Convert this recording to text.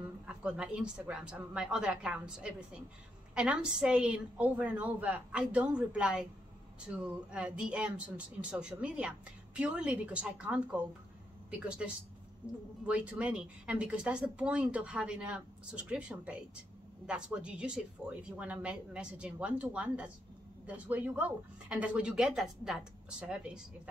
I've got my Instagrams and my other accounts, everything. And I'm saying over and over, I don't reply to DMs in social media, purely because I can't cope, because there's way too many, and because that's the point of having a subscription page. That's what you use it for. If you want to message in one-to-one, that's where you go, and that's where you get that service, if